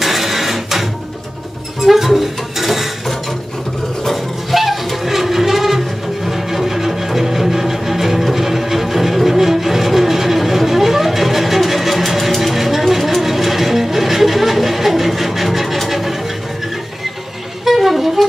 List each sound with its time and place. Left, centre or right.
0.0 s printer: centre
1.8 s music: centre
4.0 s music: centre
15.9 s a sound: centre
17.6 s music: centre